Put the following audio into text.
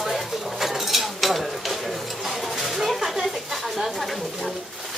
呢一塊真係食得啊，兩塊都食得。